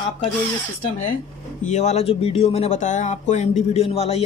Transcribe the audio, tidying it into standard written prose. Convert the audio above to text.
आपका जो ये सिस्टम है, ये वाला जो वीडियो मैंने बताया आपको MD video वाला, ये।